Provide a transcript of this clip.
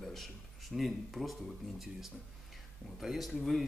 Дальше. Потому что мне просто вот неинтересно. Вот. А если вы